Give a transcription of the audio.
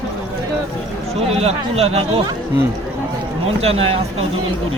শরীর আর কুলায় না গো। মন চায় না আজকাল দোকান করি।